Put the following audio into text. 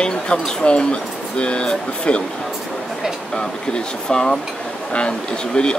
Name comes from the field, because it's a farm and it's a really